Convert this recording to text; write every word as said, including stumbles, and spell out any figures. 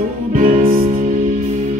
Blessed.